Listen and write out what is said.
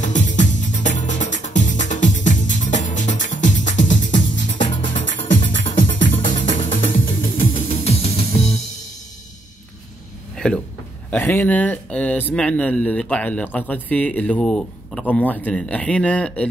حلو. الحين سمعنا الايقاع القذفي اللي هو رقم 1 2. الحين.